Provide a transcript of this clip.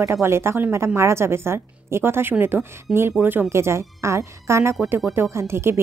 বলে, তাহলে ম্যাডাম মারা যাবে স্যার। এ কথা শুনে তো নীল পুরো চমকে যায় আর কান্না করতে করতে ওখান থেকে।